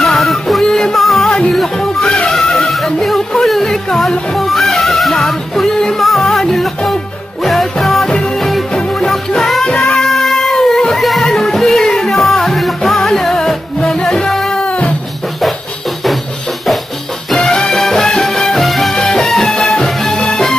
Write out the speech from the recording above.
نعرف كل معاني الحب، اسألني وقلك عالحب، نعرف كل معاني الحب، ويا سعد اللي يكون أحلانا، وكانوا ديني عامل حالة ما لا لا.